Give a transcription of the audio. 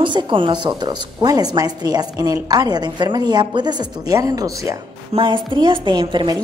Conoce con nosotros cuáles maestrías en el área de enfermería puedes estudiar en Rusia. Maestrías de enfermería.